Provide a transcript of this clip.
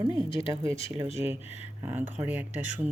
যেটা হয়েছিল যে ঘরে একটা সুন্দর।